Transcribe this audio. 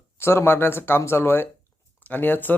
चर मारण्याचं काम चालू आहे आणि या चर.